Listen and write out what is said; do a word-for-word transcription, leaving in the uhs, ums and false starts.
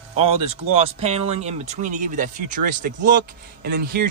All this gloss paneling in between to give you that futuristic look. And then here's